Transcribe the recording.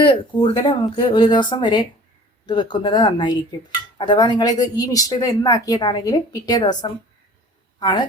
കൂടുതൽ നമുക്ക് ഒരു ദിവസം വരെ ഇത് വെക്കുന്നത് നന്നായിരിക്കും. അഥവാ നിങ്ങളിത് ഈ മിശ്രിതം എന്നാക്കിയതാണെങ്കിൽ പിറ്റേ ദിവസം ആണ്.